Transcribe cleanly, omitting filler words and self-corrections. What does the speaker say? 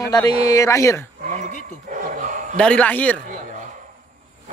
Dari lahir. Memang begitu ekornya. Dari lahir. Iya.